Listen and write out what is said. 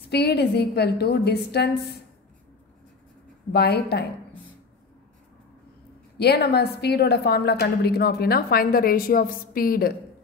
Speed is equal to distance by time. ஏன் நம்ம ஸ்பீடோட formula கண்டுபிடிக்கிறோம் அப்படின்னா, find the ratio of speed.